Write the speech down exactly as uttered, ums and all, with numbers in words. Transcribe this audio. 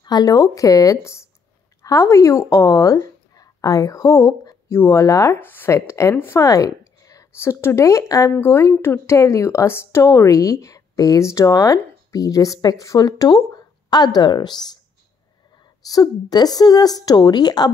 Hello kids, how are you all? I hope you all are fit and fine. So today I am going to tell you a story based on be respectful to others. So this is a story about